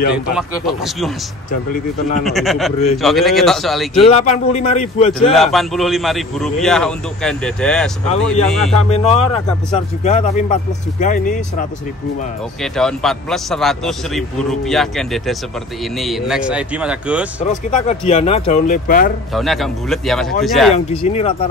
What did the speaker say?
Itu Mas ketok Mas Mas. Jangan teliti tenan kok itu. Coba kita ketok soal iki. 85.000 aja. Rp85.000 untuk Ken Dedes seperti ini. Kalau Yang agak menor, agak besar juga, tapi 4 plus juga ini 100.000, Mas. Oke, daun 4 plus Rp100.000 Ken Dedes seperti ini. Next ID Mas Agus. Terus kita ke Diana daun lebar. Daunnya agak bulat ya Mas Agus ya. Yang di sini rata-rata.